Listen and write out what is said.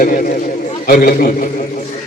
அவர்களுக்கும்.